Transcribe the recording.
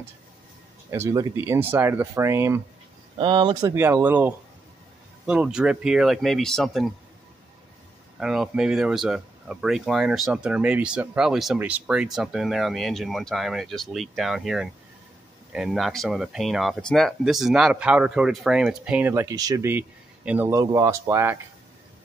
As we look at the inside of the frame, looks like we got a little drip here, like maybe something, I don't know if maybe there was a brake line or something, or maybe probably somebody sprayed something in there on the engine one time and it just leaked down here and knocked some of the paint off. It's not, this is not a powder coated frame. It's painted like it should be in the low gloss black.